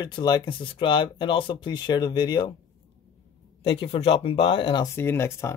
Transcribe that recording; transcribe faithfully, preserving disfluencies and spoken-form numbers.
To like and subscribe, and also please share the video. Thank you for dropping by, and I'll see you next time.